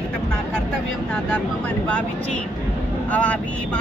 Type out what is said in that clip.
నా కర్తవ్యం, నా ధర్మం అని భావించి ఈ.